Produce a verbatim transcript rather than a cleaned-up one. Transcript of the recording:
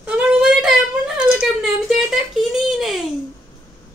আমার মোবাইল এটা এমন হলো কেমনে? আমি তো এটা কিনিই নেই।